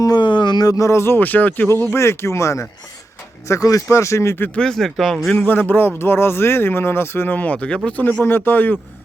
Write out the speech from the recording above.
Неодноразово, ще ті голуби, які в мене. Це колись перший мій підписник, там, він в мене брав два рази іменно на свиноматок. Я просто не пам'ятаю.